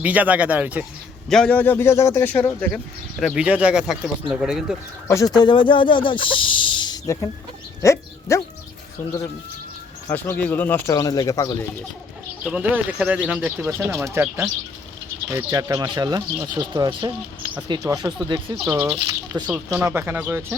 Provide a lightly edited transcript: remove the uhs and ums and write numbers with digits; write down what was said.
ভিজা জায়গা দাঁড়িয়েছে। যাও যাও যাও, ভিজা জায়গা থেকে সরো। দেখেন এটা ভিজা জায়গা থাকতে পছন্দ করে, কিন্তু অসুস্থ হয়ে যাবে। যাও যাও যাও, দেখেন এই যাও। সুন্দর হাঁস মুরগিগুলো নষ্ট হওয়ার লেগে পাগল হয়ে গিয়েছে। তো বন্ধুরা, এই যে খেদাই দিলাম, দেখতে পাচ্ছেন আমার চারটা, এই চারটা মাশাআল্লাহ সুস্থ আছে। আজকে একটু অসুস্থ দেখছি, তো চোনা পায়খানা করেছে।